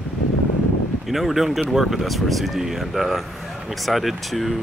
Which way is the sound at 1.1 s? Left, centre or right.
Centre.